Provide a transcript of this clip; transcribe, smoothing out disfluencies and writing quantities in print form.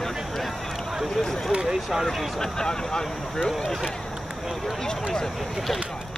Is this Drew A shot of on Drew? He's 27. He's 35.